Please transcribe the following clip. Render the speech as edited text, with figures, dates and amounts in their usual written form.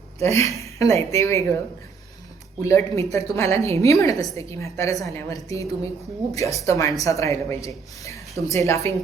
तर नाही, ते वेगळं. उलट मी तर तुम्हाला नेहमी म्हणत असते की म्हातारं झाल्यावरती तुम्ही खूप जास्त माणसात राहिलं पाहिजे. तुमचे लाफिंग.